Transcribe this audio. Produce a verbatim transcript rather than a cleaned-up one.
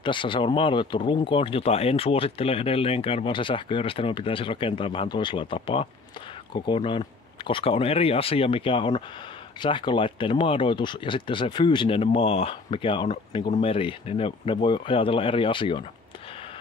Tässä se on maadoitettu runkoon, jota en suosittele edelleenkään, vaan se sähköjärjestelmä pitäisi rakentaa vähän toisella tapaa kokonaan, koska on eri asia, mikä on sähkölaitteen maadoitus ja sitten se fyysinen maa, mikä on niin kuin meri, niin ne, ne voi ajatella eri asioina.